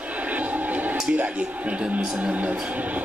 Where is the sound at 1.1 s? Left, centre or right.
Right.